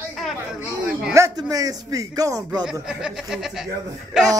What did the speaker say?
Absolutely. Let the man speak. Go on, brother. Together.